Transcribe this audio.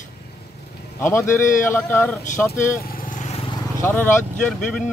আমাদের এই এলাকার সাথে সারা রাজ্যের বিভিন্ন।